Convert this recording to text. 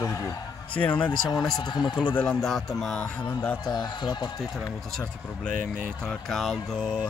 Di più. Sì, non è, diciamo, non è stato come quello dell'andata, ma all'andata quella partita abbiamo avuto certi problemi tra il caldo,